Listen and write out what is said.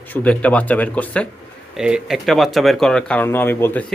শুধু একটা বাচ্চা বের করছে। এই একটা বাচ্চা বের করার কারণও আমি বলতেছি।